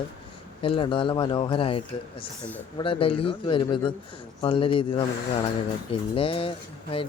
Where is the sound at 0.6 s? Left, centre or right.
Centre.